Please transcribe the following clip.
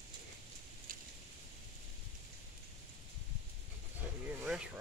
Sit here and rest for